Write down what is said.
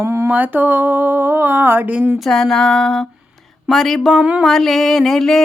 బొమ్మతో ఆడించనా, మరి బొమ్మ లేనే.